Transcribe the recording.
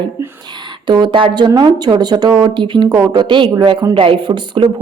তো তার জন্য ছোট ছোট টিফিন কৌটোতে এগুলো এখন ড্রাই ফ্রুটসগুলো।